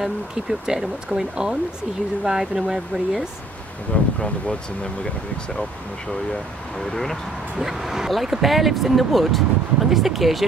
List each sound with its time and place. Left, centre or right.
0.0 s speech: centre
3.9 s speech: left
6.8 s speech: centre
7.5 s speech: centre